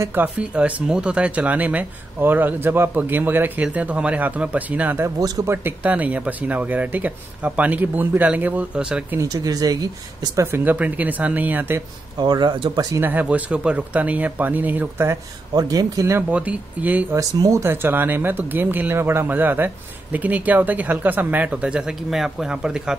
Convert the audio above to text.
काफ़ी स्मूथ होता है चलाने में, और जब आप गेम वगैरह खेलते हैं तो हमारे हाथों में पसीना आता है, वो उसके ऊपर टिकता नहीं है पसीना वगैरह, ठीक है। आप पानी की बूंद भी डालेंगे वो सड़क के नीचे गिर जाएगी, इस पर फिंगरप्रिंट के निशान नहीं आते और जो पसीना है वो इसके ऊपर रुकता नहीं है, पानी नहीं रुकता है। और गेम खेलने में बहुत ही ये स्मूथ है चलाने में, तो गेम खेलने में बड़ा मज़ा आता है। लेकिन ये क्या होता है कि हल्का सा मैट होता है, जैसा कि मैं आपको यहाँ पर दिखाता।